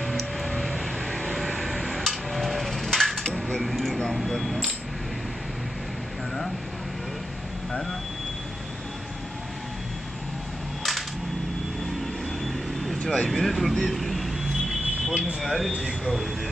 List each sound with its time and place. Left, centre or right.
0.0 s vehicle: centre
3.6 s a sound: centre
10.8 s cap gun: centre
13.0 s vehicle: centre
13.3 s vehicle: centre
15.4 s a sound: centre
15.8 s speech: centre